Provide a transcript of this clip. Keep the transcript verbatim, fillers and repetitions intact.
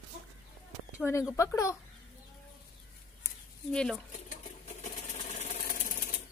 छोने को पकड़ो, ये लो।